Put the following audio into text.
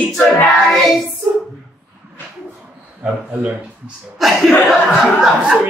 Nice. I learned it myself.